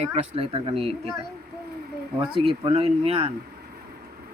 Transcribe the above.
Flashlightan ka ni tita. O sige, punuin mo yan.